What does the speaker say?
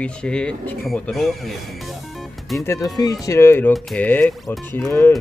스위치 시켜보도록 하겠습니다. 닌텐도 스위치를 이렇게 거치를.